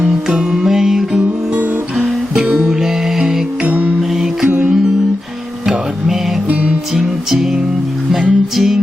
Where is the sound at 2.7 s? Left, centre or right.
Centre.